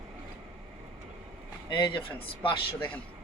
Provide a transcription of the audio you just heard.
এই যে ফ্রেন্ডস 500 দেখেন।